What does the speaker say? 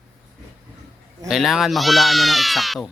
Kailangan mahulaan nyo ng eksakto.